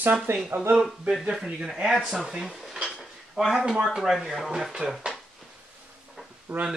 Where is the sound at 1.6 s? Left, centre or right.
Centre.